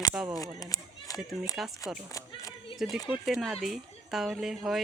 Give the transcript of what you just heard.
বাবাও বলে না যে তুমি কাজ করো। যদি করতে না দিই তাহলে হয়।